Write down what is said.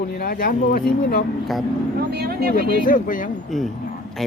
นี่นะอาจารย์บ่ว่า40,000ดอก ครับ เอาเมียมัน กูอยากไปเซิงไปหยัง ให้